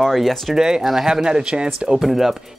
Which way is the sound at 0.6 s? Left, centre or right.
Centre.